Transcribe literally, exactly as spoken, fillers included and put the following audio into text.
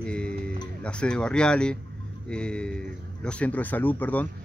Eh, las sedes barriales, eh, los centros de salud, perdón.